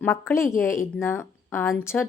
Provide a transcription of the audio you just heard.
ಮಕ್ಕಳಿಗೆ ಇದನ್ನ ಹಂಚೋದು.